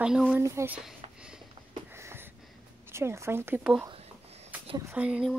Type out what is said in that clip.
Find no one, guys. Trying to find people. Can't find anyone.